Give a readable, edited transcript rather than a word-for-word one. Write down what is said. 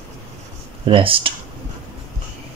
Rest.